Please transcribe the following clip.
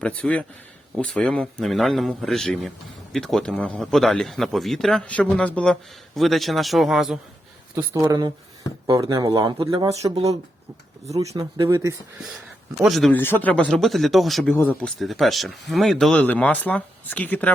Працює у своєму номінальному режимі. Відкотимо його подалі на повітря, щоб у нас була видача нашого газу в ту сторону. Повернемо лампу для вас, щоб було зручно дивитись. Отже, друзі, що треба зробити для того, щоб його запустити? Перше, ми долили масла, скільки треба.